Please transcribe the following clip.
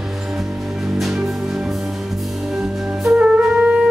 (no speech)